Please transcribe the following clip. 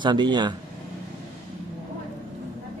Sandinya.